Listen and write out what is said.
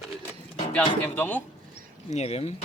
Piaskiem w domu? Nie wiem.